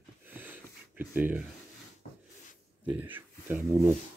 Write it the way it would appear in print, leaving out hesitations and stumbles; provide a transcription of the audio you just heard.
J'ai pété un boulon.